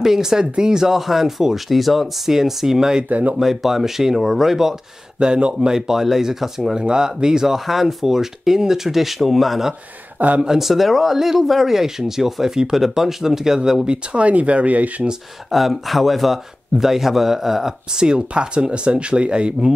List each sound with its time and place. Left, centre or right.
0.0 s speech: centre
3.1 s speech: right
3.3 s speech: centre
5.2 s speech: centre
10.1 s speech: right
10.6 s speech: centre
13.8 s speech: right
15.5 s speech: centre; by 19.7 s right